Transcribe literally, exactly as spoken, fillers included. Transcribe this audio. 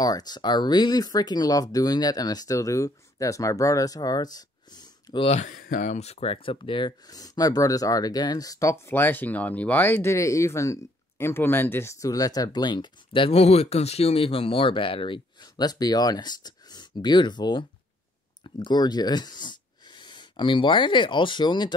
Arts. I really freaking love doing that, and I still do. That's my brother's art. I almost cracked up there. My brother's art again. Stop flashing on me. Why did they even implement this to let that blink? That will consume even more battery. Let's be honest. Beautiful. Gorgeous. I mean, why are they all showing it?